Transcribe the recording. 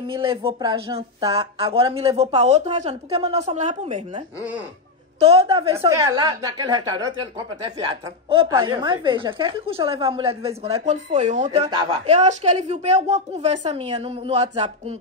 Me levou pra jantar, agora me levou pra outro restaurante, porque a nossa mulher é pro mesmo, né? Toda vez só. É lá naquele restaurante ele compra até fiado, tá? Ô, pai, mas veja, quer que custa levar a mulher de vez em quando? Aí quando foi ontem, eu acho que ele viu bem alguma conversa minha no WhatsApp.